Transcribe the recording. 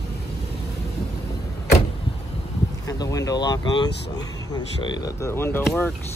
Had the window lock on, so I'm gonna show you that the window works.